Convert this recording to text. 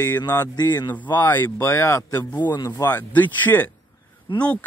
Nadine, vai, băiat bun, vai. De ce? Nu.